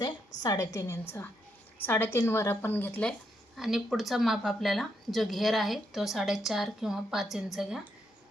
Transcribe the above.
3.5 inch, 3.5वर आपण घेतलं आहे. आणि पुढचा माप आपल्याला जो घेर आहे तो 4.5 किंवा 5 इंच घ्या.